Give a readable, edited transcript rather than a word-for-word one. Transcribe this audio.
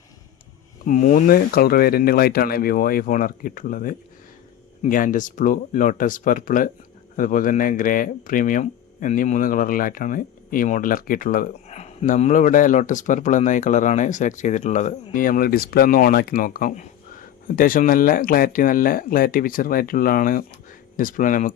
മൂന്ന് colour വേരിയൻറ്റുകളായിട്ടാണ് Vivo ഈ phone ഇറക്കിയിട്ടുള്ളത്. Ganges blue, lotus purple, അതുപോലെ തന്നെ ഗ്രേ പ്രീമിയം എന്നീ മൂന്ന് കളറിലായിട്ടാണ് ഈ മോഡൽ ഇറക്കിയിട്ടുള്ളത്. നമ്മളിവിടെ ലോട്ടസ് പർപ്പിൾ എന്ന ഈ കളറാണ് സെലക്ട് ചെയ്തിട്ടുള്ളത്. ഇനി നമ്മൾ ഡിസ്പ്ലേ ഒന്ന് ഓണാക്കി നോക്കാം. അത്യാവശ്യം നല്ല ക്ലാരിറ്റി പിക്ചറായിട്ടുള്ളതാണ് ഡിസ്പ്ലേ നമുക്ക്.